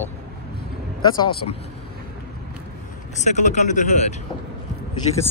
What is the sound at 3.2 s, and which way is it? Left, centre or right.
Speech, centre.